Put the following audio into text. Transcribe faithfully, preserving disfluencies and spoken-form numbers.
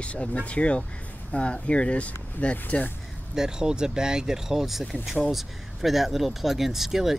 Of material, uh, here it is, that uh, that holds a bag that holds the controls for that little plug-in skillet.